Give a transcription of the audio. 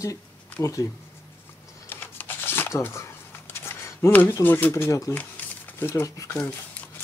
Внутри. Так. Ну, на вид он очень приятный. Эти распускаются.